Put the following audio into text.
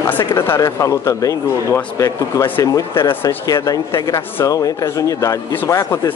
A secretária falou também do aspecto que vai ser muito interessante, que é da integração entre as unidades. Isso vai acontecer